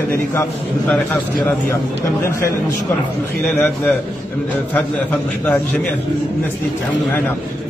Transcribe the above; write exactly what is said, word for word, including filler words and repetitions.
كذلك بطريقة افتراضية. كنبغي نشكر من خلال هذا في هذه اللحظة هذه جميع الناس اللي تعاونوا معنا.